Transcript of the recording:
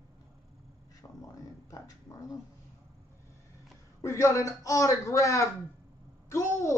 Sean Monahan, Patrick Marleau. We've got an autograph gold.